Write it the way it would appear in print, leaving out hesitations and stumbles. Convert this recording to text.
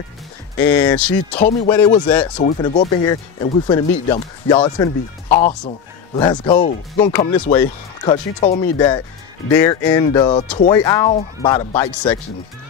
And she told me where they was at, so we finna go up in here and we finna meet them. Y'all, it's finna be awesome. Let's go. We're gonna come this way because she told me that they're in the toy aisle by the bike section.